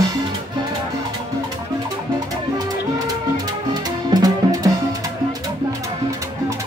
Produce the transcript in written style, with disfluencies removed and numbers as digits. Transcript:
(no speech)